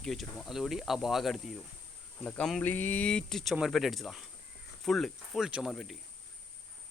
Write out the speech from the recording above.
വെച്ചെടുക്കും. അതോടി ആ ഭാഗം എടുത്ത് തീരും. Complete ചുമർപ്പറ്റി അടിച്ചതാണ്, full ചുമർപ്പറ്റി.